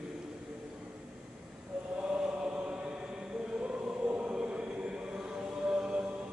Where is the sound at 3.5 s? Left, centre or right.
Right.